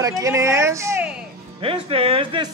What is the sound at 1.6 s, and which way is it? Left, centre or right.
Speech, centre.